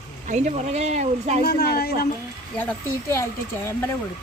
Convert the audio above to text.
അതിന്റെ പുറകെ ഉത്സാഹിച്ച് നടക്കുക. ഇടത്തീറ്റയായിട്ട് ചേമ്പല കൊടുക്കും.